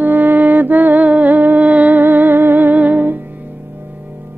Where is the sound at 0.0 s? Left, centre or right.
Right.